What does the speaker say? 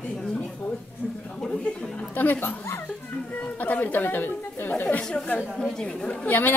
ダメか。あ、食べる食べる食べる食べる食べる。後ろから見てみる。やめな。